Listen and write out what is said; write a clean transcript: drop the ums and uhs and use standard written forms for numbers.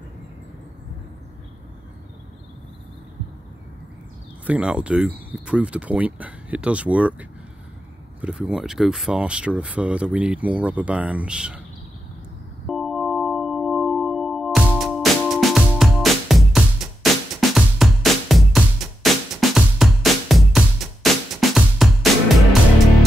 I think that'll do. We've proved the point. It does work. But if we want it to go faster or further, we need more rubber bands.